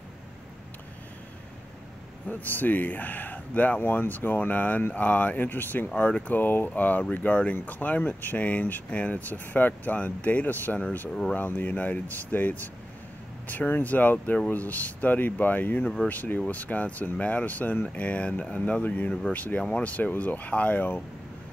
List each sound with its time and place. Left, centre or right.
2.2 s speech: left
5.9 s speech: left